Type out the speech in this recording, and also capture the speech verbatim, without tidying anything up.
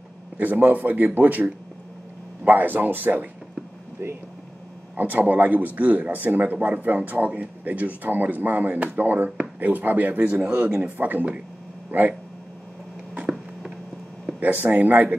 Is a motherfucker get butchered by his own cellie. Damn. I'm talking about like it was good. I seen him at the water fountain talking. They just was talking about his mama and his daughter. They was probably at visiting, hugging and fucking with it, right? That same night, the